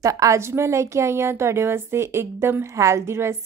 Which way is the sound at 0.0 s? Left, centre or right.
Right.